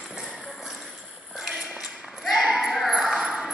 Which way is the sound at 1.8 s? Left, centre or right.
Centre.